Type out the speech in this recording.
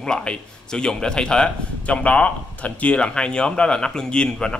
Lại sử dụng để thay thế. Trong đó Thịnh chia làm hai nhóm, đó là nắp lưng zin và nắp.